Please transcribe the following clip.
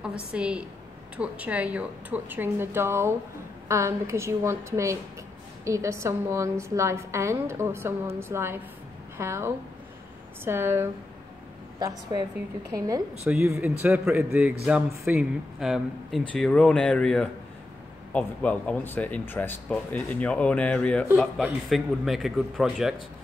Obviously, torture, you're torturing the doll because you want to make either someone's life end or someone's life hell. So that's where Voodoo came in. So you've interpreted the exam theme into your own area of, well, I won't say interest, but in your own area that you think would make a good project.